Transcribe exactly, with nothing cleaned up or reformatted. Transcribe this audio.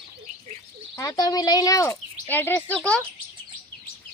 હા, તો અમે લઈને આવો. એડ્રેસ તો કહો.